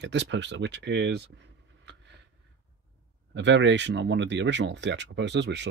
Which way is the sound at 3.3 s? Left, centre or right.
Right.